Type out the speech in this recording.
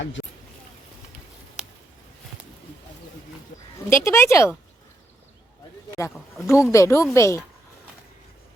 দেখতে পেয়েছো? দেখো ঢুকবে ঢুকবে।